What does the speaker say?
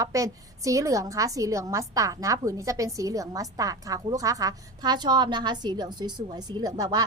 เป็นสีเหลืองค่ะสีเหลืองมัสตาร์ดนะผืนนี้จะเป็นสีเหลืองมัสตาร์ดค่ะคุณลูกค้าคะถ้าชอบนะคะ สีเหลืองสวยๆสีเหลืองแบบว่า